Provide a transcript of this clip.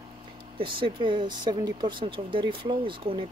The 70% of the reflow is going to